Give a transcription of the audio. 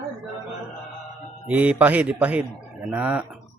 Ipahid, ipahid. Yan na.